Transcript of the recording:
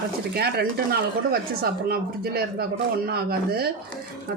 அரைச்சிருக்கேன். 2 நாள் கூட வச்சு சாப்பிட்லாம். ஃப்ரிட்ஜில் இருந்தால் கூட ஒன்றும் ஆகாது.